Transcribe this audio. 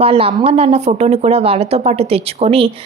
వాళ్ళ అమ్మ నాన్న ఫోటోని కూడా వాళ్ళతో పాటు తెచ్చుకొని.